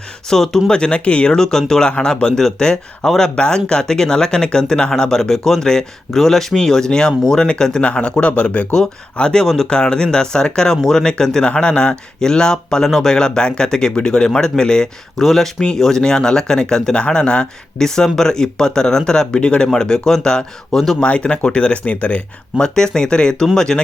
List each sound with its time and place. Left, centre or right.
0.3 s speech: centre
0.7 s speech: centre
21.0 s speech: left
22.5 s speech: centre